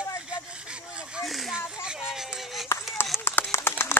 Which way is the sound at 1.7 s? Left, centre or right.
Centre.